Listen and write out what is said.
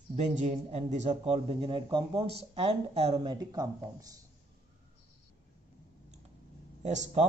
benzene, and these are called benzenoid compounds and aromatic compounds. Yes,